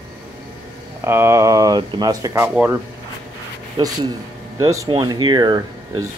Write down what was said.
Domestic hot water. This one here is